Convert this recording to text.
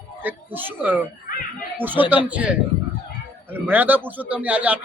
એક પુરુષોત્તમ છે અને મર્યાદા પુરુષોત્તમની આજે.